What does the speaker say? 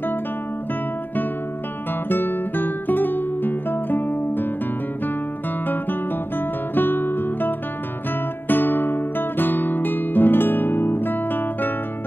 (no speech)